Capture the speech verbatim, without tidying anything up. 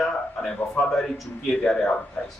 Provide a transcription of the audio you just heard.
અને વફાદારી ચૂકીએ ત્યારે આવું થાય છે.